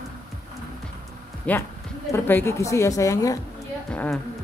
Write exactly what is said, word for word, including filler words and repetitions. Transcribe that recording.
Ya, perbaiki gizi ya sayang ya. Heeh.